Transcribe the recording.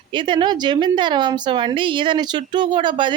ఇతను జమీందారు వంశం అండి. ఇతని చుట్టూ కూడా.